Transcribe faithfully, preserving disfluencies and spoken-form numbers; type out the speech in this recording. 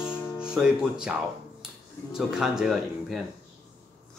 睡不着，就看这个影片。